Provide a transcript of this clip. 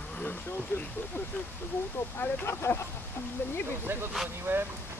Jak się to się tego utopi. Ale trochę. No nie wiem. Tego dzwoniłem.